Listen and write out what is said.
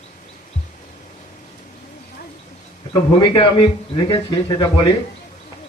একটা ভূমিকা আমি লিখেছি, সেটা বলি।